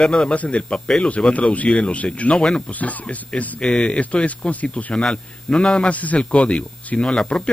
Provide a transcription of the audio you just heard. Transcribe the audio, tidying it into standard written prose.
Nada más en el papel o se va a traducir en los hechos? No, bueno, pues esto es constitucional. No nada más es el código, sino la propia